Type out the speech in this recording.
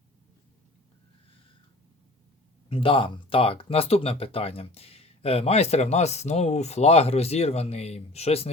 Да, так, наступне питання. Майстре, в нас знову флаг розірваний. Щось не